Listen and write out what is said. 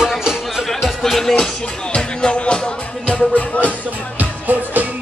Fans are the best in the nation. No other, we can never replace them. Horse.